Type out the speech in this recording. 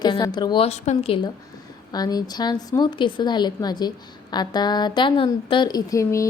त्यानंतर वॉश पण केलं आणि छान स्मूथ केस झालेत माझे. आता त्यानंतर इथे मी.